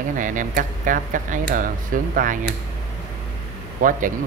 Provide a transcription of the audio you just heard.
Cái này anh em cắt cáp cắt ấy là sướng tay nha, quá chuẩn.